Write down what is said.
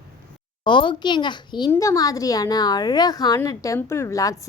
ஓகேங்க, இந்த மாதிரியான அழகான டெம்பிள் விளாக்ஸ்.